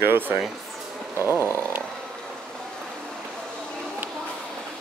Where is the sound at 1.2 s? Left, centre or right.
Right.